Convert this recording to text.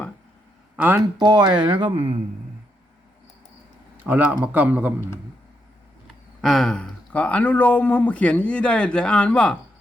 อ่านป่อยนะครับ เอาละ มากำนะครับ ก็อนุโลมมาเขียนอี้ได้ แต่อ่านว่า